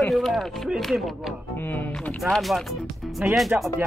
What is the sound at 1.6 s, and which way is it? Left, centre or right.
Speech, left.